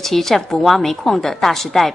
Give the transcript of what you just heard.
期战俘挖煤矿的大时代。